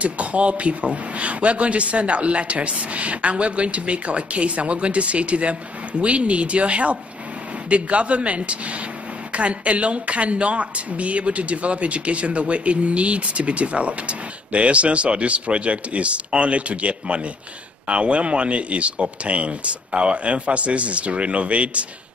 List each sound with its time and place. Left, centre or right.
0.0 s speech: right